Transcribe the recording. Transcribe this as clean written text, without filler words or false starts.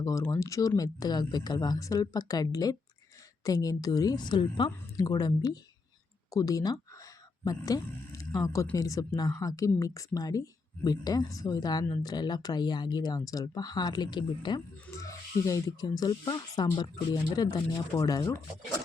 ಆಗೋವರೆಗೂ ಒಂಚೂರು ಮೆತ್ತಗಾಗಬೇಕಲ್ವ, ಸ್ವಲ್ಪ ಕಡಲೆ, ತೆಂಗಿನ ತುರಿ, ಸ್ವಲ್ಪ ಗೋಡಂಬಿ, ಪುದೀನ ಮತ್ತು ಕೊತ್ತಂಬರಿ ಸೊಪ್ಪನ್ನ ಹಾಕಿ ಮಿಕ್ಸ್ ಮಾಡಿ ಬಿಟ್ಟೆ. ಸೊ ಇದಾದ ನಂತರ ಎಲ್ಲ ಫ್ರೈ ಆಗಿದೆ, ಒಂದು ಸ್ವಲ್ಪ ಆರಲಿಕ್ಕೆ ಬಿಟ್ಟೆ. ಈಗ ಇದಕ್ಕೆ ಒಂದು ಸ್ವಲ್ಪ ಸಾಂಬಾರು ಪುಡಿ ಅಂದರೆ ಧನಿಯಾ ಪೌಡರು.